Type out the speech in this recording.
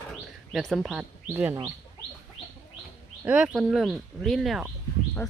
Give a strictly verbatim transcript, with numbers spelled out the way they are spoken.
แบบสัมผัสเลื่อนเอา เอ้ยฝนเริ่มรินแล้ว